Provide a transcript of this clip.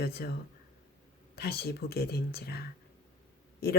다시 보게 된지라.